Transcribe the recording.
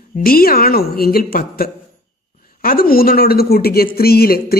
D ആണോ എങ്കിൽ 10. അത് മൂന്നെണ്ണോടൊന്ന് കൂട്ടിക്കേ. 3-ല്.